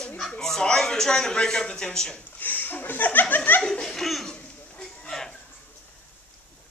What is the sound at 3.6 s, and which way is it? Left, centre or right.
Laughter, centre.